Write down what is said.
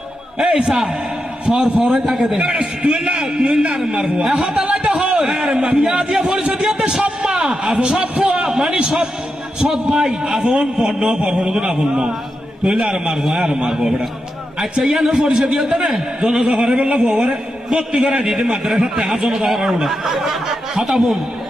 এই চা, for for অই থাকে দে। তুই না, তুই না আর মার ফুয়া। এ হতাল্লাই তো হই। তুই আজিয়া পরিচয় দিয়তে সব মা, সব ফুয়া, মানে সব সৎ ভাই। আফন ফর ন, ফর হনোদিন আফন ন। তুই আর মার ফুয়া, আর মার ফুয়া বেটা। আচ্ছা, ইয়ানর পরিচয় দিয়তে না? জনাজা ফরাইবাল্লা ফুয়ারে ভর্তি গরাই দিয়ে দে মাদ্রাসাত, আর জনাজা ফরার উডা। হতা ফুন।